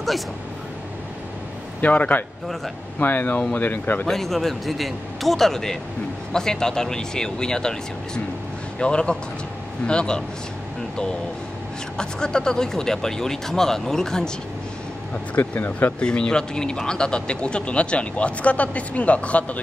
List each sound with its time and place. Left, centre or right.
1.8 s speech: left
4.0 s a man's voice: centre
12.0 s speech: centre
15.3 s speech: left
16.0 s speech: centre